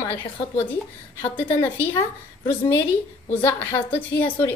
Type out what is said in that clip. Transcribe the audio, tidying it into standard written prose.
على الخطوة دي. حطيت أنا فيها روزماري، حطيت فيها sorry.